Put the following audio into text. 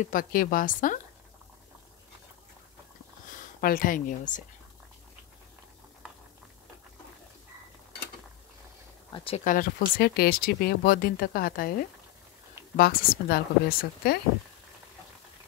पके बाद पलटाएंगे उसे। अच्छे कलरफुल से, टेस्टी भी है, बहुत दिन तक आता है। बॉक्सेस में डाल को भेज सकते हैं।